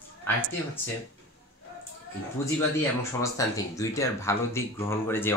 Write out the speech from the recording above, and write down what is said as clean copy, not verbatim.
আরেকটি হচ্ছে পুঁজিবাদী এবং সমাজতান্ত্রিক দুইটার ভালো দিক গ্রহণ করে যে।